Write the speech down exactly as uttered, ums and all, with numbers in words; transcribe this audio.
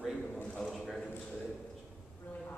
Rate among college graduates today? Really high.